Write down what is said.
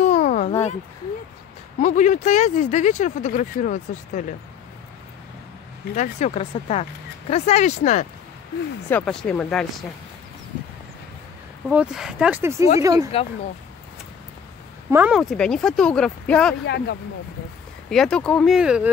Ладно. Нет, нет. Мы будем стоять здесь до вечера фотографироваться, что ли? Да все, красота. Красавишна! Все, пошли мы дальше. Вот, так что все зеленые. Говно. Мама у тебя не фотограф. Я говно, блядь. Я только умею.